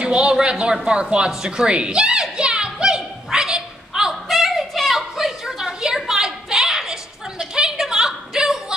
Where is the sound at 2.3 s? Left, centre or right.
Centre.